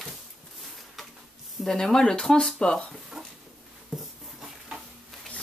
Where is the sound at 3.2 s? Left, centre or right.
Centre.